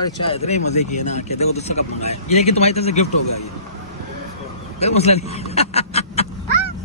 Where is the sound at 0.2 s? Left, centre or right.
Centre.